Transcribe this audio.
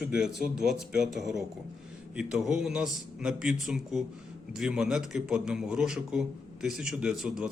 1925 року. Ітого у нас на підсумку дві монетки по одному грошику 1925.